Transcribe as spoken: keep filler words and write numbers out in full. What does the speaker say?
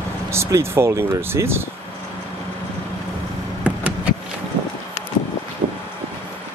Split folding rear seats.